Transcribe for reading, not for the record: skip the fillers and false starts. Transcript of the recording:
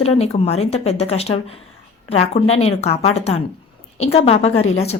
నీకు మరింత పెద్ద కష్టం రాకుండా నేను కాపాడుతాను. ఇంకా బాబాగారు ఇలా.